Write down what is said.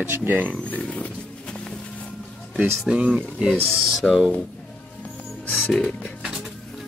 Game, dude. This thing is so sick.